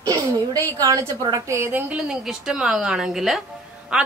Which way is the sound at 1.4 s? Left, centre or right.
Right.